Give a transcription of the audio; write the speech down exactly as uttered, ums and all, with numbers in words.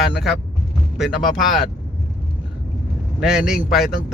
นะครับ เป็นอัมพาต แน่นิ่งไปตั้ง